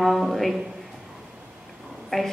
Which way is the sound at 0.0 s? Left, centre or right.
Centre.